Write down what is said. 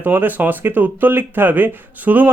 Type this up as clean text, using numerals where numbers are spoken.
তোমাদের সংস্কৃত উত্তর লিখতে হবে শুধুমাত্র।